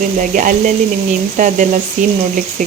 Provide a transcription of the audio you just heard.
ಅದರಿಂದಾಗಿ ಅಲ್ಲಲ್ಲಿ ನಿಮಗೆ ಇಂಥದ್ದೆಲ್ಲ ಸೀನ್ ನೋಡ್ಲಿಕ್ಕೆ.